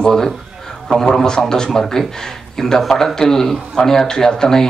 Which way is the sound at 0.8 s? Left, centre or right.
Centre.